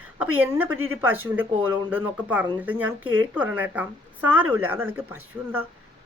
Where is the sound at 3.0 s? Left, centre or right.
Right.